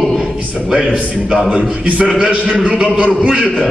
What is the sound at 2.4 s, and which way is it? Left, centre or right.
Speech, right.